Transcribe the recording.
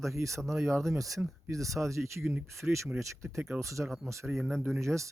İnsanlara yardım etsin. Biz de sadece 2 günlük bir süre için buraya çıktık. Tekrar o sıcak atmosfere yeniden döneceğiz.